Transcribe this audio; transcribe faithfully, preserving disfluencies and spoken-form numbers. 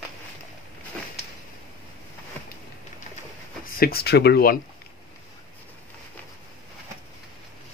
Six triple one.